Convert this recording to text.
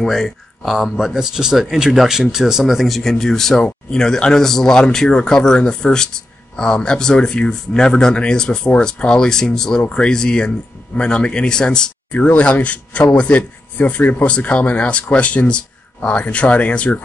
But that's just an introduction to some of the things you can do. So, you know, I know this is a lot of material to cover in the first episode. If you've never done any of this before, it probably seems a little crazy and might not make any sense. If you're really having trouble with it, feel free to post a comment, ask questions. I can try to answer your